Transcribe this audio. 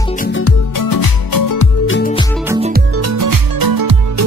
(no speech)